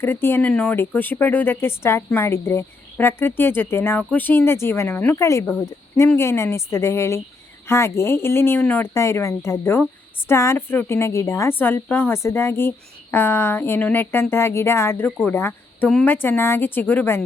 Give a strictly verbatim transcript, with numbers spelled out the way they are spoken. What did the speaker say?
ಪ್ರಕೃತಿಯನ್ನು ನೋಡಿ ಖುಷಿ ಪಡುವುದಕ್ಕೆ ಸ್ಟಾರ್ಟ್ ಮಾಡಿದರೆ ಪ್ರಕೃತಿಯ ಜೊತೆ ನಾವು ಖುಷಿಯಿಂದ ಜೀವನವನ್ನು ಕಳೀಬಹುದು. ನಿಮ್ಗೇನು ಅನ್ನಿಸ್ತದೆ ಹೇಳಿ? ಹಾಗೆ ಇಲ್ಲಿ ನೀವು ನೋಡ್ತಾ ಇರುವಂಥದ್ದು ಸ್ಟಾರ್ ಫ್ರೂಟಿನ ಗಿಡ. ಸ್ವಲ್ಪ ಹೊಸದಾಗಿ ಏನು ನೆಟ್ಟಂತಹ ಗಿಡ ಆದರೂ ಕೂಡ ತುಂಬ ಚೆನ್ನಾಗಿ ಚಿಗುರು ಬಂದಿದೆ.